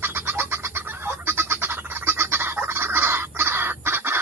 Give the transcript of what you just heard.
(no speech)